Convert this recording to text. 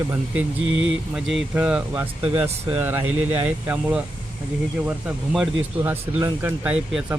भंतेजी म्हणजे इथं वास्तव्यास राहिलेले आहेत. त्यामुळं म्हणजे हे जे वरचा घुमट दिसतो हा श्रीलंकन टाईप याचा.